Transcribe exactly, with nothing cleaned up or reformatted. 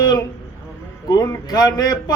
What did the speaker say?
কোনখানে।